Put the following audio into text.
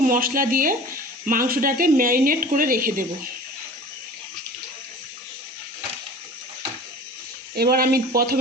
মশলা দিয়ে মাংসটাকে ম্যারিনেট করে রেখে দেব। এবার আমি প্রথমে